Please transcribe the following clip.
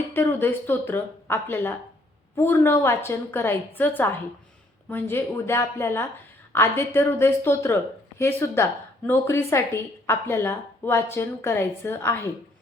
आदित्य हृदय स्तोत्र आपल्याला पूर्ण वाचन करायचंच आहे. म्हणजे उद्या आपल्याला आदित्य हृदय स्तोत्र हे सुद्धा नोकरीसाठी आपल्याला वाचन करायचं आहे.